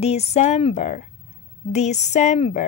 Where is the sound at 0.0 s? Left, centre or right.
Centre.